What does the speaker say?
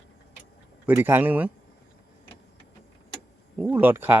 เปิดอีกครั้งหนึ่งมั้ง อู้ หลอดขา